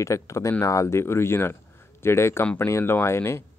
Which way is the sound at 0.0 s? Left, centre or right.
Left.